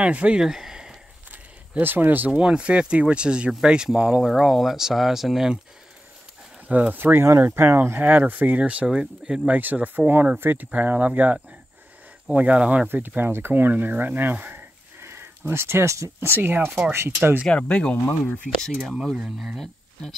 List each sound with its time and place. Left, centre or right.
0.0 s speech: centre
0.4 s a sound: centre
1.3 s speech: right
4.2 s speech: centre
6.7 s speech: right
8.0 s speech: right
9.5 s speech: right
12.4 s speech: centre
17.5 s speech: centre
19.1 s speech: centre